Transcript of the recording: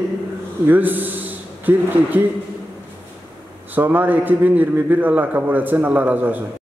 142 Soomaaliya 2021. Allah kabul etsin, Allah razı olsun.